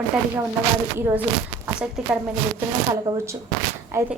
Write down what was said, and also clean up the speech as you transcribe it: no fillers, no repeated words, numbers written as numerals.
ఒంటరిగా ఉన్నవారు ఈరోజు ఆసక్తికరమైన వ్యక్తులను కలగవచ్చు. అయితే.